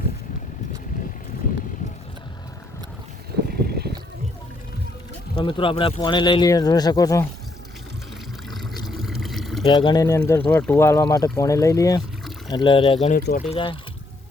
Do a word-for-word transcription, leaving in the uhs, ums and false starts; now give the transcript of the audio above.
તો મિત્રો, આપણે પાણી લઈ લઈએ. જોઈ શકો છો, રેગણીની અંદર થોડા ટુવા હાલવા માટે પાણી લઈ લઈએ એટલે રેગણી ચોંટી જાય.